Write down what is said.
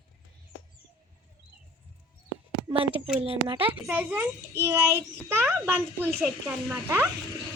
బంతి పూలు అనమాట. ప్రజెంట్ ఇవైతే బంతి పూల చెట్లు అనమాట.